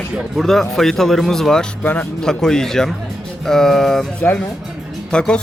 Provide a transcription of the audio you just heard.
Burada fajitalarımız var. Ben taco yiyeceğim. Güzel mi? Tacos.